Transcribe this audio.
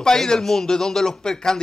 País del mundo donde los candidatos.